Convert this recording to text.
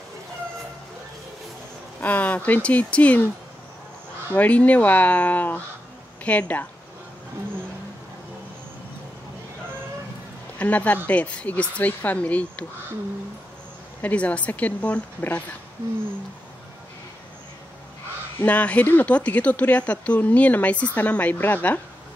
2018 mweri-inĩ wa 9, another death ĩgĩ strike family itũ. That is our second born brother. Na hĩndĩ ĩno twatigĩtwo tũrĩ atatũ, niĩ na my sister na my brother.